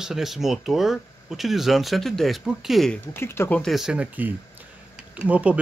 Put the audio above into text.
Nesse motor utilizando 110. Por quê? O que está acontecendo aqui? O meu problema.